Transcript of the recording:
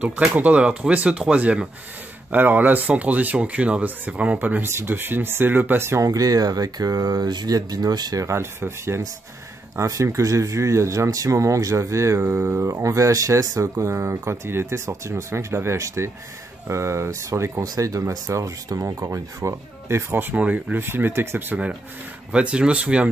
Donc très content d'avoir trouvé ce troisième. Alors là, sans transition aucune, hein, parce que c'est vraiment pas le même style de film, c'est Le Patient anglais avec Juliette Binoche et Ralph Fiennes. Un film que j'ai vu il y a déjà un petit moment, que j'avais en VHS quand il était sorti, je me souviens que je l'avais acheté sur les conseils de ma sœur, justement, encore une fois. Et franchement, le film est exceptionnel. En fait, si je me souviens